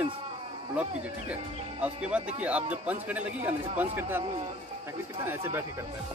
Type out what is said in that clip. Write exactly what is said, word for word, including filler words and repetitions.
Block कीजिए, ठीक है। और उसके बाद देखिए आप जब पंच करने लगेगा ना, जैसे पंच करता है आदमी प्रैक्टिस करता है ना, ऐसे बैठ के करता है।